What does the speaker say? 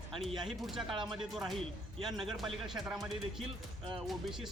आणि याही पुढच्या काळामध्ये तो राहील. या नगरपालिका क्षेत्रामध्ये देखील OBC.